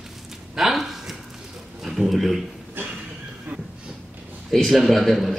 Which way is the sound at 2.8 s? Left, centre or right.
Right.